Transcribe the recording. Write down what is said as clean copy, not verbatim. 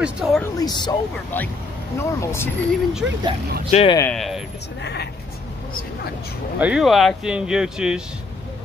Was totally sober, like normal. She didn't even drink that much. Dude. It's an act. She's not drunk. Are you acting, Gucci's?